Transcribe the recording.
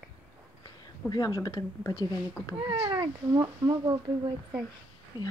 Mówiłam, żeby tego badziewia nie kupować. A, to mogło być coś.